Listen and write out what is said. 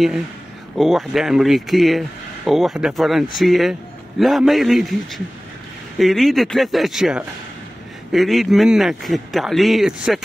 ووحدة أمريكية ووحدة فرنسية. لا، ما يريد هيك، يريد ثلاث أشياء. يريد منك التعليم، السكن.